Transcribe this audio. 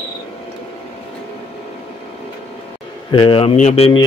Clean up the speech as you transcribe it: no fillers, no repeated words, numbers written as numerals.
A minha